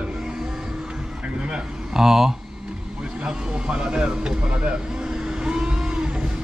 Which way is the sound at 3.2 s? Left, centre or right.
Centre.